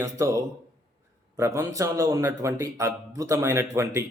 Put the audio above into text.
తో ప్రపంచంలో ఉన్నటువంటి అద్భుతమైనటువంటి.